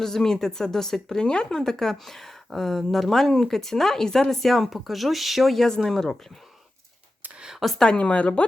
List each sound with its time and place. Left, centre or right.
0.0 s speech: centre
7.8 s speech: left